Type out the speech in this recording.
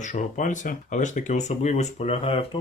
Першого пальця, але ж таки особливість полягає в тому,